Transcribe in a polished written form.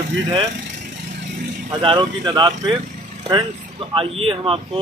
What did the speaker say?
भीड़ है हज़ारों की तादाद पे। फ्रेंड्स, तो आइए हम आपको।